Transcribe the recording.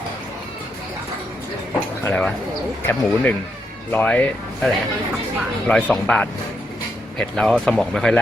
อะไรวะ แคบหมู100เท่าไหร่102 บาท เผ็ดแล้วสมองไม่ค่อยแล่น